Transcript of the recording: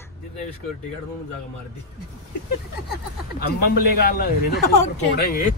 जितने भी security guard उन्होंने जाकर मार दी। हम बम लेकर आना है ना, ऊपर फोड़ेंगे।